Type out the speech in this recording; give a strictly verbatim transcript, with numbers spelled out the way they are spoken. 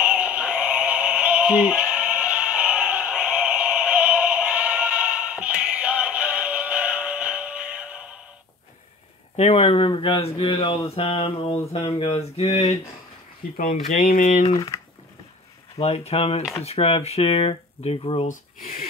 G. Anyway, remember, God is good all the time. All the time, God is good. Keep on gaming. Like, comment, subscribe, share. Duke rules.